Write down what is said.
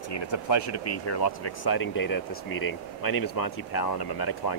It's a pleasure to be here. Lots of exciting data at this meeting. My name is Monty Pal, and I'm a medical